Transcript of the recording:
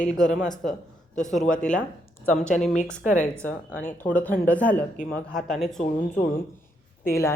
तेल गरम असतं तर सुरुवातीला चमच्याने मिक्स करायचं आणि थोडं थंड झालं की मग हाताने चोळून चोळून तेल.